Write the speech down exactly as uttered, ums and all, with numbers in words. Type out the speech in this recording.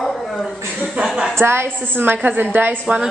Dice, this is my cousin Dice. Why don't